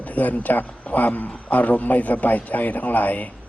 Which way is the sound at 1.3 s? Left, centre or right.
Centre.